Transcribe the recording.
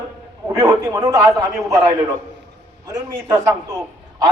उभी होती, म्हणून आज आम्ही उभा राहिलेलो आहोत. म्हणून मी इथं सांगतो.